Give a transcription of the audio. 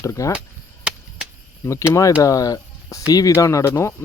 இருக்கேன். முக்கியமாக இதை சீவி தான் நடணும்.